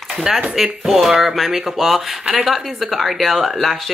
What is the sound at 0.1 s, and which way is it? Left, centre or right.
Speech, centre.